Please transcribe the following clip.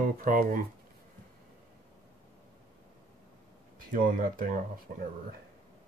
No problem peeling that thing off whenever.